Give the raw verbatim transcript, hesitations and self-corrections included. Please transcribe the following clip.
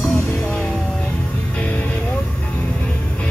At uh, four.